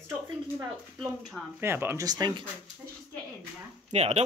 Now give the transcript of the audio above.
Stop thinking about long term. Yeah, but I'm just thinking. Let's just get in, yeah? Yeah, I don't.